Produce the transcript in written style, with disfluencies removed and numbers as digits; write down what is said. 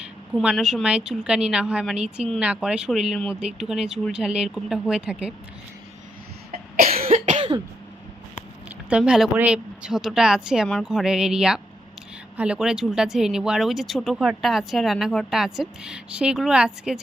ঘুমানোর সময় চুলকানি না হয়, মানে ইচিং না করে শরীরের মধ্যে একটুখানি ঝুল ঝালে এরকমটা হয়ে থাকে। তো আমি ভালো করে যতটা আছে আমার ঘরের এরিয়া ভালো করে ঝুলটা ঝেড়ে নেবো। আর ওই যে ছোটো ঘরটা আছে আর রান্নাঘরটা আছে সেইগুলো আজকে।